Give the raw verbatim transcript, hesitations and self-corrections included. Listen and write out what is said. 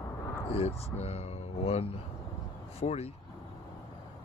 It's now one forty.